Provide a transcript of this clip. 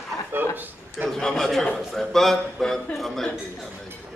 Oops. Because I'm not sure about that, but I may be.